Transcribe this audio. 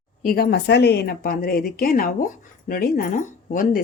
ಈಗ ಮಸಾಲೆ ಏನಪ್ಪ ಅಂದರೆ, ಇದಕ್ಕೆ ನಾವು ನೋಡಿ, ನಾನು ಒಂದು